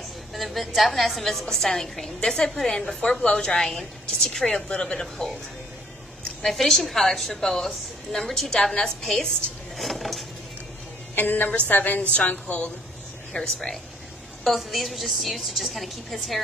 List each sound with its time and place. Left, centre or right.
0.3 s a woman's voice: centre
1.5 s a woman's voice: centre
5.0 s a woman's voice: centre
6.4 s a woman's voice: centre
9.8 s a woman's voice: centre
11.1 s a woman's voice: left
11.5 s a woman's voice: left
12.0 s a woman's voice: left
13.3 s a woman's voice: centre
14.4 s a woman's voice: centre